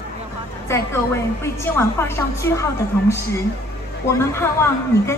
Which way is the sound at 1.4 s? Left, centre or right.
Centre.